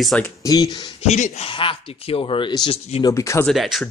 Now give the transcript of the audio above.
Like he didn't have to kill her. It's just, you know, because of that